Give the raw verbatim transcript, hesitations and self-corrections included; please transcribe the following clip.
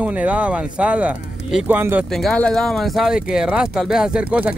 Una edad avanzada y cuando tengas la edad avanzada y querrás tal vez hacer cosas que